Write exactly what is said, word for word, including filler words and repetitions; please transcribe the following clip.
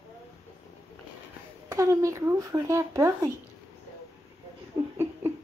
Gotta make room for that belly.